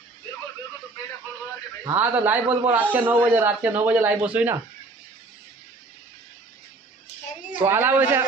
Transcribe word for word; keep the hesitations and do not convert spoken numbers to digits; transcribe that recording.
हाँ तो लाइव बोलबो रात के नौ बजे, रात के नौ बजे लाइव बसुई ना। तो आला वैसे।